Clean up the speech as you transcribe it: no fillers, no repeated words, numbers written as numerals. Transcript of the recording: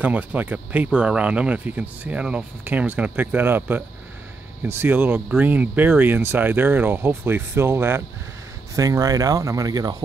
Come with like a paper around them, and if you can see, I don't know if the camera's going to pick that up, but you can see a little green berry inside there. It'll hopefully fill that thing right out, and I'm going to get a whole